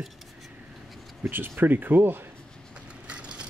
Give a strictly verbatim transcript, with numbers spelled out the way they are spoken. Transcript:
which is pretty cool.